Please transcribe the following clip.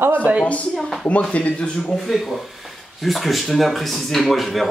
Ah ouais, bah ici, hein. Au moins que t'aies les deux yeux gonflés, quoi. Juste que je tenais à préciser, moi je vais